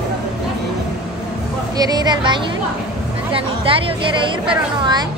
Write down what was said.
¿Quiere ir al baño? Al sanitario quiere ir, pero no hay.